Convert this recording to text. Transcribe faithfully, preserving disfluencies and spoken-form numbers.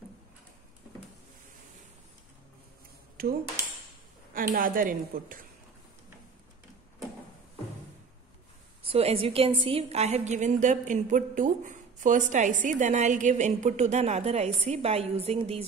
To another input. So as you can see, I have given the input to first I C, then I'll give input to the another I C by using these.